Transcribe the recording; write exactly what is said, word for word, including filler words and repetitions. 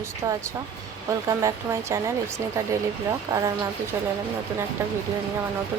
সুস্থ আছো। Welcome back to my channel Ipsnita daily blog. আর আমি মাম্পি চলে এলাম নতুন একটা ভিডিও নিয়ে। আমার নতুন।